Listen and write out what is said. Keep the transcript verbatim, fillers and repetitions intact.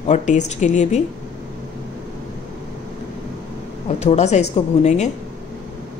और टेस्ट के लिए भी। और थोड़ा सा इसको भूनेंगे।